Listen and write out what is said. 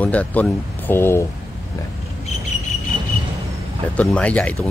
นแต่ต้นโพ นะ แต่ต้นไม้ใหญ่ตรง